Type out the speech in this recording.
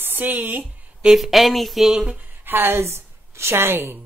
See if anything has changed.